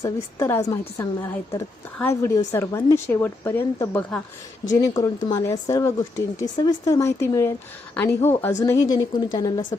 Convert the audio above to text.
सविस्तर आज माहिती सांगणार आहे. तर हा व्हिडिओ सर्वांनी शेवटपर्यंत बघा, जेणेकरून तुम्हाला या सर्व गोष्टींची सविस्तर माहिती मिळेल. आणि हो, अजूनही ज्याने कोणी चॅनलला